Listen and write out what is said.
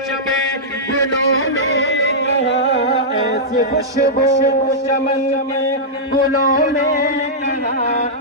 के गुलों में कहाँ, ऐसी खुशबू चमन में गुलों में कहाँ।